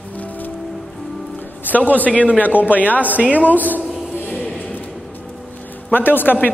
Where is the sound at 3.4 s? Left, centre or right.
Left.